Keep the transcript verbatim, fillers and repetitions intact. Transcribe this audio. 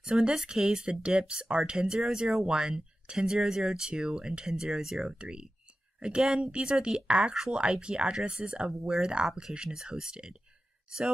So in this case, the D I Ps are ten zero zero one, ten zero zero two, and ten zero zero three. Again, these are the actual I P addresses of where the application is hosted. So